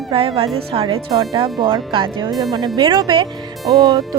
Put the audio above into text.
প্রায় বাজে 6:30। বর কাজেও মানে বেরোবে ও তো।